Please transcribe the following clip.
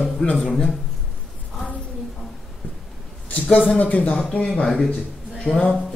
혼란스럽냐? 아닙니다. 직각삼각형 다 합동인 거 알겠지? 네. 주원아?